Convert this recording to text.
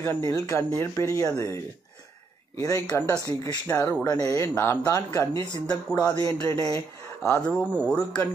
கண்ணில் கண்ணீர் பெரியது. இதை கண்ட ஸ்ரீ கிருஷ்ணர் உடனே, நான் தான் கண்ணீர் சிந்தக்கூடாது என்றேனே, அதுவும் ஒரு கண்.